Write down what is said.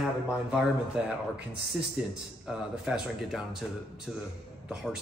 Have in my environment that are consistent, the faster I can get down to the hard.